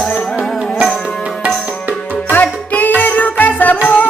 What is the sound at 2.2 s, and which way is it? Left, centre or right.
Music, left.